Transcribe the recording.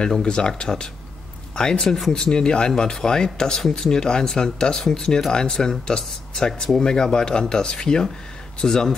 Meldung gesagt hat. Einzeln funktionieren die einwandfrei, das funktioniert einzeln, das funktioniert einzeln, das zeigt 2 Megabyte an, das 4, zusammen.